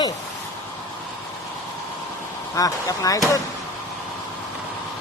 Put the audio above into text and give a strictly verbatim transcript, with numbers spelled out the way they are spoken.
อ่ะจับหงายขึ้น